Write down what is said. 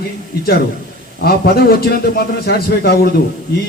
ఇచ్చారు. ఆ పదవి వచ్చినంత మాత్రం సాటిస్ఫై కాకూడదు. ఈ